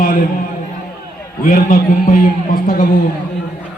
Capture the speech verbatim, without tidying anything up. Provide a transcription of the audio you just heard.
ഉയർന്ന കുംഭയും മസ്തകവും.